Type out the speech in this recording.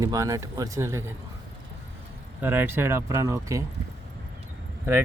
Bonnet ఒరిజినలే కానీ. Right side apron okay. Right.